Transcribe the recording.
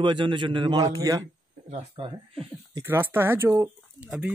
पूर्वजों ने जो निर्माण किया रास्ता है, एक रास्ता है जो अभी।